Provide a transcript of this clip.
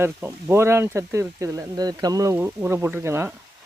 இருக்கும். போரான் சத்து இருக்குது இதில். இந்த ட்ரம்மில் ஊற போட்டிருக்கேன்னா.